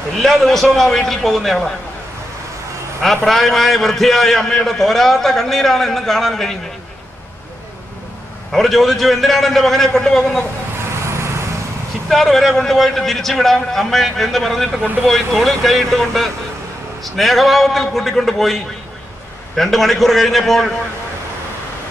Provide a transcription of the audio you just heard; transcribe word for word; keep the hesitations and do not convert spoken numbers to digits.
എല്ലാ ദിവസവും ആ വീട്ടിൽ പോകുന്നയാളാണ്. ആ പ്രായമായ വൃദ്ധയായ അമ്മയുടെ തോരാത്ത കണ്ണീരാണ് എന്നും കാണാൻ കഴിയുന്നത്. അവർ ചോദിച്ചു, എന്തിനാണ് എന്റെ മകനെ കൊണ്ടുപോകുന്നത്? ചിറ്റാറ് വരെ കൊണ്ടുപോയിട്ട് തിരിച്ചുവിടാം അമ്മേ എന്ന് പറഞ്ഞിട്ട് കൊണ്ടുപോയി തോളിൽ കൈയിട്ടുകൊണ്ട് സ്നേഹഭാവത്തിൽ കൂട്ടിക്കൊണ്ടുപോയി. രണ്ടു മണിക്കൂർ കഴിഞ്ഞപ്പോൾ